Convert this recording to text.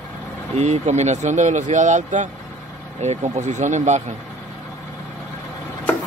Y combinación de velocidad alta, composición en baja.